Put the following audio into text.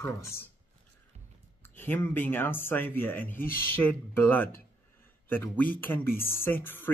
Cross. Him being our Savior and His shed blood, that we can be set free.